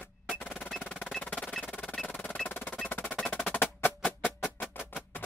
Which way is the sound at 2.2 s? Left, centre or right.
Left.